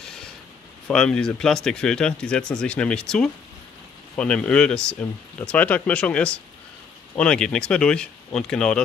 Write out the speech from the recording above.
Vor allem diese Plastikfilter, die setzen sich nämlich zu von dem Öl, das in der Zweitaktmischung ist. Und dann geht nichts mehr durch. Und genau das